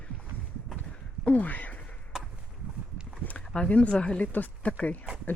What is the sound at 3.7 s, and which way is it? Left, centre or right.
Speech, left.